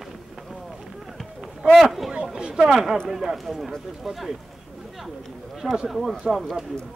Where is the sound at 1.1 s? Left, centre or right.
Centre.